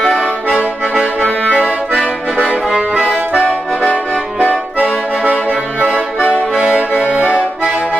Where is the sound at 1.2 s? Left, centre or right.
Left.